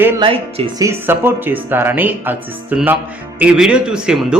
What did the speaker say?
Like చేసి support చేస్తారని ఆశిస్తున్నాం. ఈ వీడియో చూసే ముందు